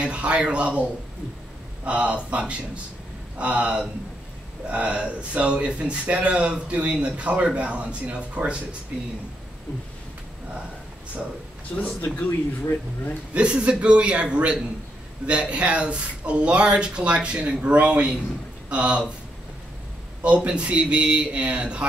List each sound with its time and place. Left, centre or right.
0.0 s speech: right
1.9 s speech: right
11.7 s speech: left
13.3 s speech: right
20.2 s speech: right